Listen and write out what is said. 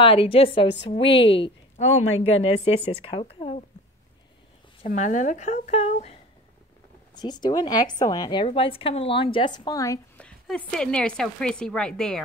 Just so sweet. Oh my goodness, this is Coco. To my little Coco. She's doing excellent. Everybody's coming along just fine. Who's sitting there so pretty right there?